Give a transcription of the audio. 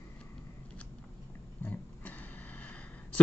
Right. So